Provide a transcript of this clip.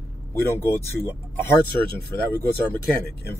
We don't go to a heart surgeon for that. We go to our mechanic and